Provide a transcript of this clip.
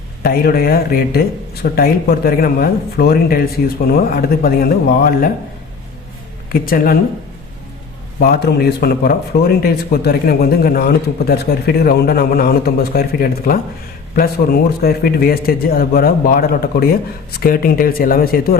டைலுடைய rate. So tail பொறுத்த வரைக்கும் நம்ம flooring tiles use பண்ணுவோம். அடுத்து பார்த்திங்கன்னா வந்து வாலில், கிச்சனில், பாத்ரூமில் யூஸ் பண்ண போகிறோம். ஃப்ளோரிங் டைல்ஸ் பொறுத்த வரைக்கும் நமக்கு வந்து இங்கே 436 ஸ்கொயர் ஃபீட்டுக்கு ரவுண்டாக நம்ம 450 ஸ்கொயர் ஃபீட் எடுத்துக்கலாம். ப்ளஸ் ஒரு 100 square feet wastage, அது போல் பார்டர் ஒட்டக்கூடிய ஸ்கேர்ட்டிங் டைல்ஸ் எல்லாமே சேர்த்து ஒரு